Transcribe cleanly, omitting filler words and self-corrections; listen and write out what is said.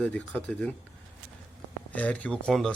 Dikkat edin. Eğer ki bu konda